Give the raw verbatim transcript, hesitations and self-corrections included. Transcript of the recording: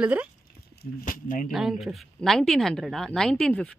ಹೇಳಿದ್ರೆ? Nineteen. Nine fifty, nineteen ಹಂಡ್ರೆಡಾ? Nineteen fifty.